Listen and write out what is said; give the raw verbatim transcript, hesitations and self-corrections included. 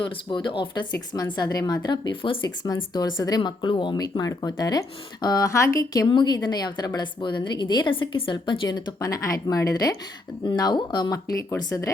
ತೋರಿಸ್ಬೋದು after six months ಆದರೆ ಮಾತ್ರ. Before six months ತೋರಿಸಿದ್ರೆ ಮಕ್ಕಳು ವಾಮಿಟ್ ಮಾಡ್ಕೋತಾರೆ. ಹಾಗೆ ಕೆಮ್ಮಿಗೆ ಇದನ್ನು ಯಾವ ಥರ ಬಳಸ್ಬೋದು ಅಂದರೆ, ಇದೇ ರಸಕ್ಕೆ ಸ್ವಲ್ಪ ಜೇನುತುಪ್ಪನ ಆ್ಯಡ್ ಮಾಡಿದರೆ ನಾವು ಮಕ್ಕಳಿಗೆ ಕೊಡಿಸಿದ್ರೆ.